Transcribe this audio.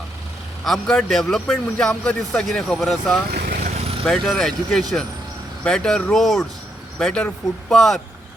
आमकां डेवलपमेंट म्हणजे आमकां दिसता कितें खबर आसा? Better education, better roads, better footpath.